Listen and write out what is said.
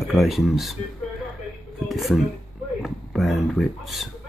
Calculations for different bandwidths.